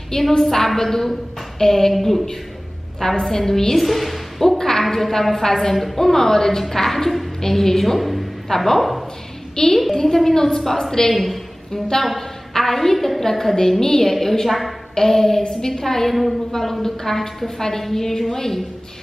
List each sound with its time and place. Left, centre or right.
0.3 s a woman's voice: centre
2.0 s a woman's voice: centre
3.0 s a woman's voice: centre
3.8 s a woman's voice: centre
4.5 s a woman's voice: centre
9.8 s a woman's voice: centre
11.1 s a woman's voice: centre
11.7 s a woman's voice: centre